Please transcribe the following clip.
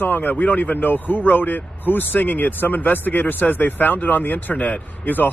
Song that we don't even know who wrote it, who's singing it. Some investigator says they found it on the internet, is a